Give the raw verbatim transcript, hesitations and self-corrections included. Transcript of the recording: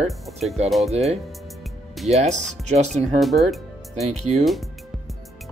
I'll take that all day. Yes, Justin Herbert. Thank you.